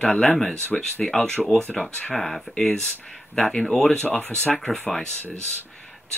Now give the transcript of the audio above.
Dilemmas which the ultra-Orthodox have is that in order to offer sacrifices